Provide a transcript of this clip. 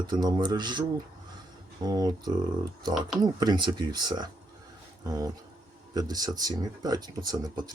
На мережу. От, так, ну, в принципі, і все. От, 57,5, ну, це не потрібно.